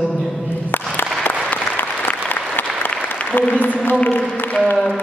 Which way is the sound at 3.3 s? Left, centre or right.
Left.